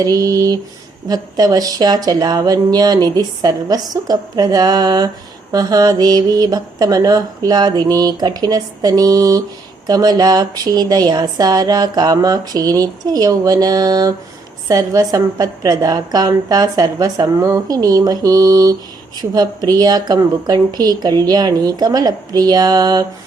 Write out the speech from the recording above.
भक्तवश्या च लावण्या निधिः सर्वसुखप्रदा। महादेवी भक्तमनोह्लादिनी कठिनस्तनी कमलाक्षी दयासारा कामाक्षी नित्ययौवना। सर्वसम्पत्प्रदा कान्ता सर्वसम्मोहिनी मही। शुभप्रिया कम्बुकण्ठी कल्याणी कमलप्रिया।